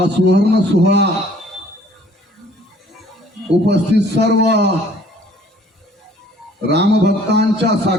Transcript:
सुवर्ण सोहळा उपस्थित सर्व रामभक्तांच्या.